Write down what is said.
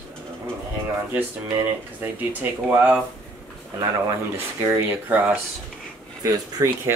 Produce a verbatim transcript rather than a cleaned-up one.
So I'm gonna hang on just a minute because they do take a while, and I don't want him to scurry across. If it was pre-kill.